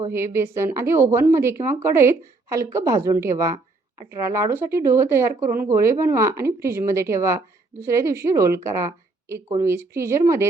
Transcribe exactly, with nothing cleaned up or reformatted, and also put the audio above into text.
पोहे, बेसन आधी ओव्हनमध्ये किंवा कढईत हलकं भाजून ठेवा. अठरा, लाडूसाठी डोह तयार करून गोळे बनवा आणि फ्रीजमध्ये ठेवा. दुसऱ्या दिवशी रोल करा. एकोणवीस, फ्रीजरमध्ये.